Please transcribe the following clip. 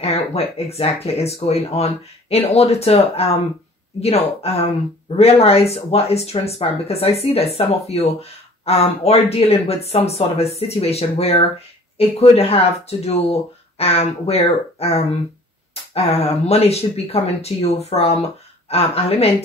out what exactly is going on in order to, realize what is transpiring. Because I see that some of you are dealing with some sort of a situation where it could have to do where money should be coming to you from aliment.